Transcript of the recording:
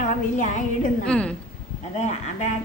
അളവിലാണ് ഇടുന്നത്. അത്.